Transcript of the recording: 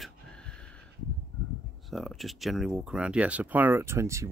So I'll just generally walk around. Yeah, so Pirate 21.